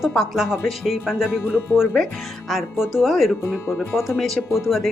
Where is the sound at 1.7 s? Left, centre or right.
Centre.